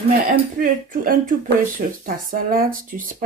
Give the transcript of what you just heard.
Mets un tout peu sur ta salade, tu.